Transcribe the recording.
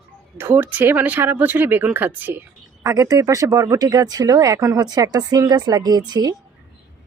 ধরছে, মানে সারা বছরই বেগুন খাচ্ছি। আগে তো এপাশে বরবটি গাছ ছিল, এখন হচ্ছে একটা সিম গাছ লাগিয়েছি।